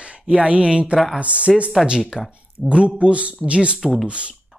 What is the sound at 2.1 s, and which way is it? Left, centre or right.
Speech, right.